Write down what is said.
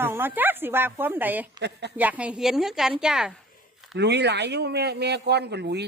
น้องเนาะจักสิว่าความใด อยากให้เห็นคือกันจ้า ลุยหลายอยู่แม่ก้อนก็ลุย